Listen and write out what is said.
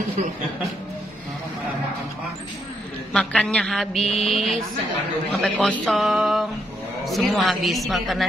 Makannya habis, sampai kosong, semua habis makanan.